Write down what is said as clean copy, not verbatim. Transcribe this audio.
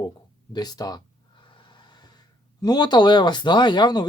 Десь так. Ну, от, але вас, да, явно.